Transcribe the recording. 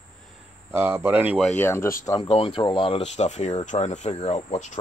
But anyway, yeah, I'm going through a lot of the stuff here, trying to figure out what's